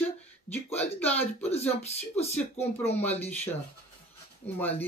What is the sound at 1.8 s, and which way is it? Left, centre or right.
Speech, left.